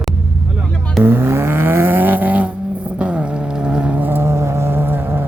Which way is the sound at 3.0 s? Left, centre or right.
Centre.